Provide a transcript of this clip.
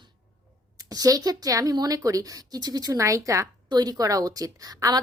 সেই ক্ষেত্রে আমি মনে করি কিছু কিছু নায়িকা তৈরি করা উচিত। আমাদের।